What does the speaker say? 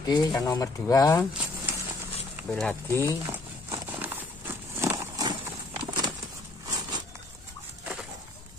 Oke, yang nomor 2 ambil lagi.